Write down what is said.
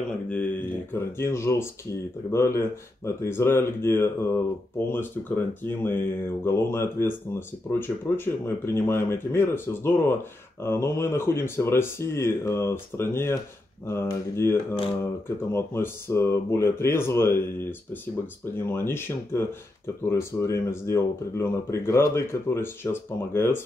Где и карантин жесткий и так далее. Это Израиль, где полностью карантин и уголовная ответственность и прочее, прочее. Мы принимаем эти меры, все здорово. Но мы находимся в России, в стране, где к этому относятся более трезво. И спасибо господину Онищенко, который в свое время сделал определенные преграды, которые сейчас помогают.